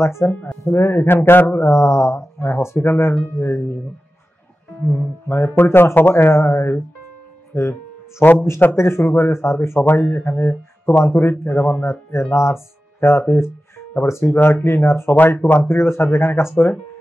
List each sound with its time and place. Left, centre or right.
0.0 s speech: left
0.3 s speech: left
0.7 s speech: left
1.1 s speech: left
1.6 s speech: left
4.9 s speech: left
8.2 s speech: left
8.7 s speech: left